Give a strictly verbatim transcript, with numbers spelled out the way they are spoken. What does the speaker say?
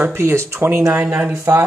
R P is twenty-nine ninety-five.